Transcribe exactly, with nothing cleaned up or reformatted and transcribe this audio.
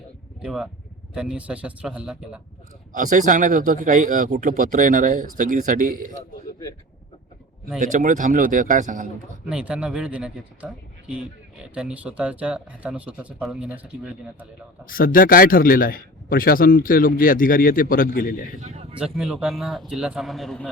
तेव्हा त्यांनी सशस्त्र हल्ला केला. असंही सांगण्यात होतं की काही अ, कुठलं पत्र येणार आहे स्थगितीसाठी, नाही. त्याच्यामुळे थांबले होते. काय सांगाल नेमकं? नाही, त्यांना वेळ देण्यात येत होता की त्यांनी स्वतःच्या हातानं स्वतःचं काढून घेण्यासाठी वेळ देण्यात आलेला होता. सध्या काय ठरलेलं आहे? प्रशासनचे लोक जे अधिकारी आहेत ते परत गेलेले आहेत. जखमी लोकांना जिल्हा सामान्य रुग्णालय.